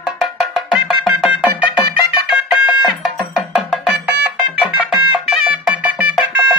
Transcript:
(no speech)